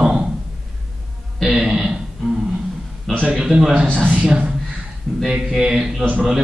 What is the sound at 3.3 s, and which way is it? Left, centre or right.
A man's voice, centre.